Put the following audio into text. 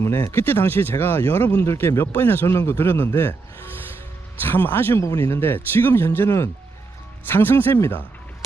때문에 그때 당시 제가 여러분들께 몇 번이나 설명도 드렸는데 참 아쉬운 부분이 있는데 지금 현재는 상승세입니다.